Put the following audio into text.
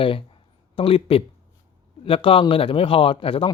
ต้องรีบปิด แล้วก็เงินอาจจะไม่พออาจจะต้อง